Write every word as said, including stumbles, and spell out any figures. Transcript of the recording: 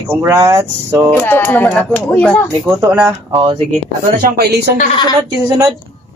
Congrats. So, Ito naman akong uban. Nikuto na. Oh, sige. Ato na siyang pailison kisisunod, kisisunod.